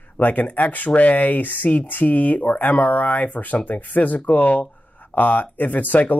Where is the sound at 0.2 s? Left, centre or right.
Left.